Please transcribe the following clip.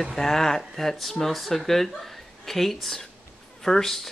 At that. That smells so good. Kate's first.